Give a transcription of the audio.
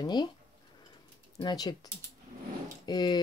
Значит,